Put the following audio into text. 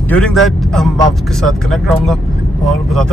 During that हम आपके साथ कनेक्ट रहूँगा और बताता।